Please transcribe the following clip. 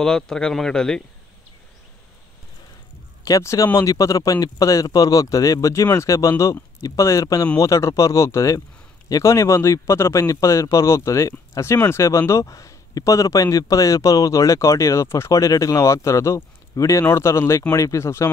ಕೋಲಾರ ತರಕಾರಿ ಮಾರ್ಕೆಟಲ್ಲಿ. ಕ್ಯಾಪ್ಸಿಕಮ್ ಒಂದು 20 ರೂಪಾಯಿಂದ 25 ರೂಪಾಯಿವರೆಗೂ ಹೋಗ್ತದೆ. ಬಜ್ಜಿ ಮೆಣಸಿಕಾಯಿ ಬಂದು 25 ರೂಪಾಯಿಂದ 32 ರೂಪಾಯಿವರೆಗೂ ಹೋಗ್ತದೆ. ಎಕೋನಿ ಬಂದು 20 ರೂಪಾಯಿಂದ 25 ರೂಪಾಯಿವರೆಗೂ ಹೋಗ್ತದೆ. ಹಸಿ ಮೆಣಸಿಕಾಯಿ ಬಂದು 20 ರೂಪಾಯಿಂದ 25 ರೂಪಾಯಿವರೆಗೂ ಹೋಗ್ತದೆ. ಒಳ್ಳೆ ಕ್ವಾಲಿಟಿ ಇರೋದು, ಫಸ್ಟ್ ಕ್ವಾಲಿಟಿ ರೇಟಿಗೆ ನಾವು ಹಾಕ್ತಾ ಇರೋದು. ವಿಡಿಯೋ ನೋಡ್ತಾ ಇರೋದು ಲೈಕ್ ಮಾಡಿ, ಪ್ಲೀಸ್ ಸಬ್ಸ್ಕ್ರೈಬ್.